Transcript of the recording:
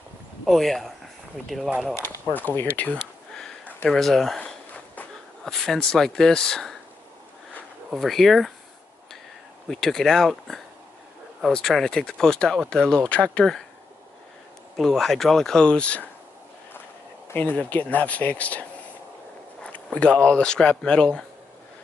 Oh yeah, we did a lot of work over here too. There was a fence like this over here. We took it out. I was trying to take the post out with the little tractor. Blew a hydraulic hose. Ended up getting that fixed. We got all the scrap metal.